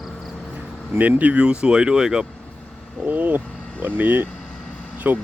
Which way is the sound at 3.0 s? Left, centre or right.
Right.